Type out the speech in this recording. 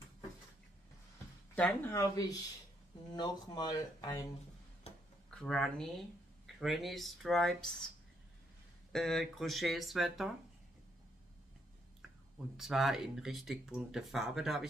Dann habe ich nochmal ein Granny Stripes Crochet Sweater. Und zwar in richtig bunte Farbe. Da habe ich